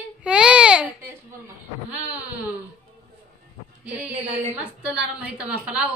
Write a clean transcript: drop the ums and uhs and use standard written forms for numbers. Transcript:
हाँ। ये मस्त नरम है तमा पुलाव।